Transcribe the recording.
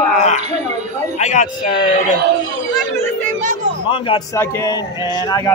I got third. Mom got second, and I got